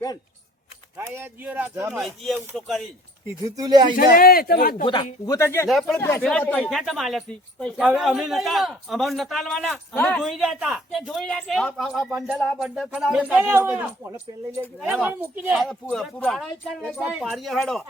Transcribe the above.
Pen. હા, એ દિયો રાતનો હજી એવું તો કરીને. કીધું તું લે આઈને. છે, તમે ઊભો થા, ઊભો થા. લે પણ પૈસા પેલા પૈસા તમે આલ્યા હતી. હવે અમે નતા, અમારે નતા આલવાના, અમે જોઈ રહ્યા હતા. તે જોઈ રહ્યા છે. આ બંડલ ખડાવે. મેં લે ઓને પેન લઈ લેજો. અરે મને મૂકી દે. પૂરા. પાડીએ હેડો.